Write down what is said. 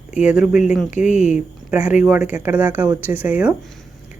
ఎదురు బిల్డింగ్కి ప్రహరీ గోడకి ఎక్కడ దాకా వచ్చేసాయో.